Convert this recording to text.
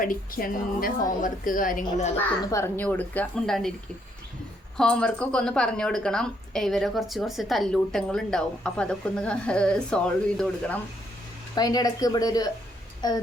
പഠിക്കേണ്ട ഹോംവർക്ക് കാര്യങ്ങൾ അതൊക്കെ ഒന്ന് പറഞ്ഞു കൊടുക്കുക. മുണ്ടാണ്ടിരിക്കും. ഹോംവർക്കൊക്കെ ഒന്ന് പറഞ്ഞു കൊടുക്കണം. ഇവരെ കുറച്ച് കുറച്ച് തല്ലൂട്ടങ്ങളുണ്ടാവും, അപ്പോൾ അതൊക്കെ ഒന്ന് സോൾവ് ചെയ്ത് കൊടുക്കണം. അപ്പം അതിന്റെ ഇടയ്ക്ക് ഇവിടെ ഒരു